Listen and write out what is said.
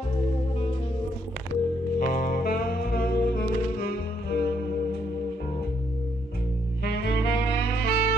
(no speech)